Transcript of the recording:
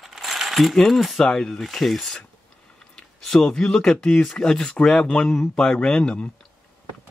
The inside of the case. So if you look at these, I just grabbed one by random.